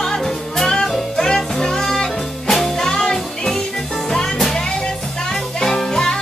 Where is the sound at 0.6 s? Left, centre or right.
Centre.